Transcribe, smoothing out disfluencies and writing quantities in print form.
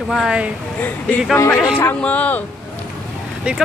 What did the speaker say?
Mày đi con mẹ. Trang mơ. Đi.